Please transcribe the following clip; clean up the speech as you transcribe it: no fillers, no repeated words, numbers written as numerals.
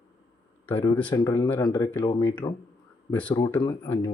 തരൂർ സെൻട്രലിൽ നിന്ന് 2.5 കിലോമീറ്ററും ബസ് റൂട്ടിൽ നിന്ന് 500.